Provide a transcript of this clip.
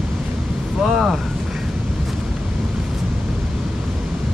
Fuck.